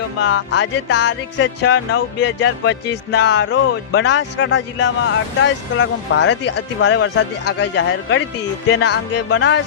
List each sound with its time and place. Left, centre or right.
0.2 s music: left